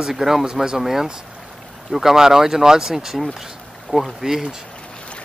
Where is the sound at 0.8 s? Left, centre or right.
Centre.